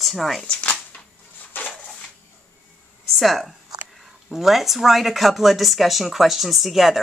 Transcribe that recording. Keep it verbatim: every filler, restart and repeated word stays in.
Tonight. So, let's write a couple of discussion questions together.